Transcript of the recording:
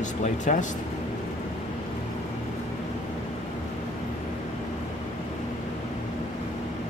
Display test.